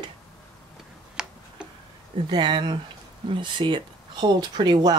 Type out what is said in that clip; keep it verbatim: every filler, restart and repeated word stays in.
Then, let me see, it holds pretty well.